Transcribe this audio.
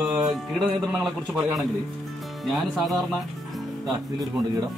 കീടനിയന്ത്രണങ്ങളെ കുറിച്ച് പറയുകയാണെങ്കിൽ ഞാൻ സാധാരണ ഇതിലിരിപ്പുണ്ട് കീടം.